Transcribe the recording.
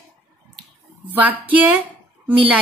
वाक्य।